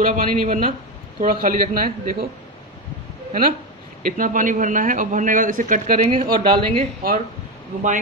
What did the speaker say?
पूरा पानी नहीं भरना, थोड़ा खाली रखना है, देखो है ना, इतना पानी भरना है। और भरने के बाद इसे कट करेंगे और डालेंगे और घुमाएंगे।